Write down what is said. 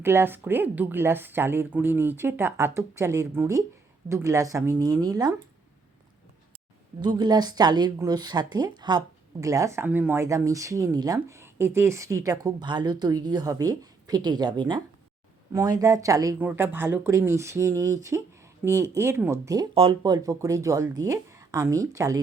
Glass করে 2 glass চালের গুঁড়ি নিয়েছি, এটা আতপ চালের গুঁড়ি, 2 গ্লাস আমি নিয়ে নিলাম। 2 গ্লাস চালের গুঁড়োর সাথে হাফ গ্লাস আমি ময়দা মিশিয়ে নিলাম। এতে শ্রীটা খুব ভালো তৈরি হবে, ফেটে যাবে না। ময়দা চালের গুঁড়োটা ভালো করে মিশিয়ে নিয়েছি। নিয়ে এর মধ্যে অল্প অল্প করে জল দিয়ে আমি চালের